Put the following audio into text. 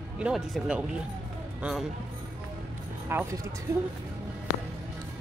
You know, a decent load. Aisle 52.